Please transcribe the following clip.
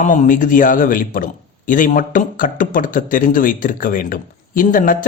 காமம் மிகுதியாக வெளிப்படும். இதை மட்டும் கட்டுப்படுத்த தெரிந்து வைத்திருக்க வேண்டும். இந்த